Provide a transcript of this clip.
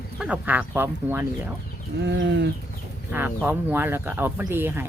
มันเอาผ้าค้อมหัวนี่แหล้ว อืม ผ้าค้อมหัวแล้วก็เอามาดีให้